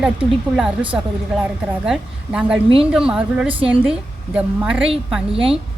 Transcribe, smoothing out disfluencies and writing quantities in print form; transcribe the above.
துடிப்புள்ள அருள் சகோதரிகளாக இருக்கிறார்கள். நாங்கள் மீண்டும் அவர்களோடு சேர்ந்து இந்த மறை பணியை